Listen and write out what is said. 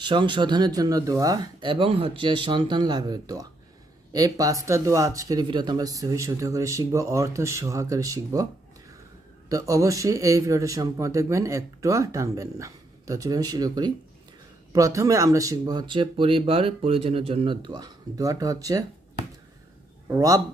সংশোধনের জন্য দোয়া এবং হচ্ছে সন্তান লাভের দোয়া। এই পাঁচটা দোয়া আজকের ভিডিওতে আমরা সহি শুদ্ধ করে শিখব, অর্থ সহকারে শিখব। তো অবশ্যই এই ভিডিওটা সম্পূর্ণ দেখবেন, একটু টানবেন না। তো চলুন শুরু করি। প্রথমে আমরা শিখব হচ্ছে পরিবার পরিজনের জন্য দোয়া। দোয়াটা হচ্ছে রব।